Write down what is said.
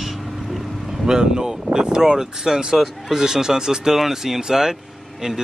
Well, no, the throttle sensor, position sensor still on the same side. In